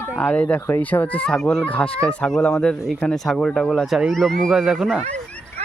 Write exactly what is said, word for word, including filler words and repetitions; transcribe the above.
আর এই দেখো, এইসব হচ্ছে ছাগল ঘাস খায়। ছাগল আমাদের এখানে ছাগল টাগল আছে। আর এই লম্বু গাছ দেখো না।